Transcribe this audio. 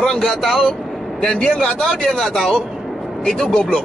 Orang nggak tahu dan dia nggak tahu, dia nggak tahu, itu goblok.